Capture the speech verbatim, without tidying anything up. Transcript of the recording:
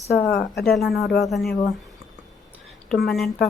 So ಅದೆಲ್ಲ ನೋಡುವಾಗ ನೀವು ತುಂಬ ನೆನಪಾಗ್ತದೆ.